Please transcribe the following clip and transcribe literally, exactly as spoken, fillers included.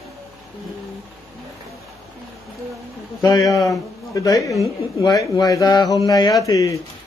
Rồi cái đấy, ngoài ngoài ra hôm nay á, thì.